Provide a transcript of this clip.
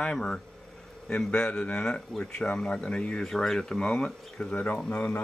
Timer embedded in it, which I'm not going to use right at the moment because I don't know